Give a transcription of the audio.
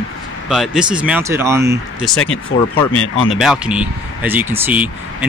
But this is mounted on the second floor apartment on the balcony, as you can see, and